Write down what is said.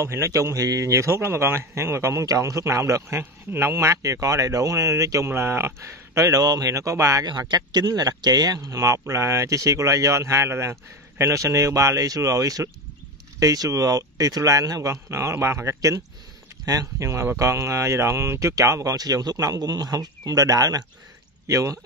Thì nói chung thì nhiều thuốc lắm bà con ơi, bà con muốn chọn thuốc nào cũng được ha. Nóng mát thì có đầy đủ. Nói chung là đối với độ ôm thì nó có ba cái hoạt chất chính là đặc trị. Một là tricyclazole, hai là fenoxanil, ba là isulan không con, nó là ba hoạt chất chính ha. Nhưng mà bà con giai đoạn trước chỏ bà con sử dụng thuốc nóng cũng không cũng đỡ đỡ nè. Dù.